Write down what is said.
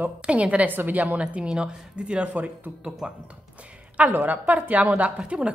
E niente, adesso vediamo un attimino di tirar fuori tutto quanto. Allora, partiamo da